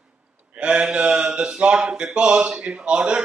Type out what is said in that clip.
And the slot, because in order